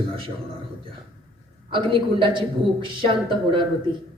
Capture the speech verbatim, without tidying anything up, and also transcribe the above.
नाशा होणार होत्या. अग्निकुंडाची भूक शांत होणार होती.